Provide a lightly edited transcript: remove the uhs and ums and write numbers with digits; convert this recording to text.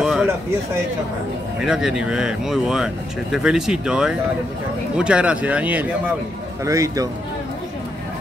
Sola pieza hecha a mano. Mirá qué nivel, muy bueno. Che, te felicito, ¿eh? Dale, muchas gracias. Muchas gracias, Daniel. Muy amable. Hasta luego.